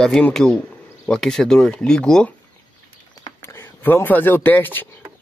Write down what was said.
Já vimos que o aquecedor ligou. Vamos fazer o teste.